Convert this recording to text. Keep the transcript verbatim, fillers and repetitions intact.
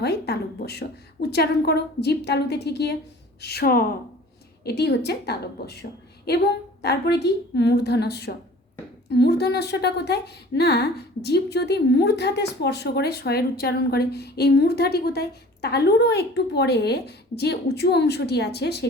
হয় তালব্যস্য। উচ্চারণ করো জিভ তালুতে ঠেকিয়ে স, এটি হচ্ছে তালব্যস্য। এবং তারপরে কি? মূর্ধন্যস্য। মূর্ধন্যস্যটা কোথায়? না, জিভ যদি মূর্ধাতে স্পর্শ করে স্বয়ের উচ্চারণ করে, এই মূর্ধাটি কোথায়? তালুরও একটু পরে যে উঁচু অংশটি আছে। সে।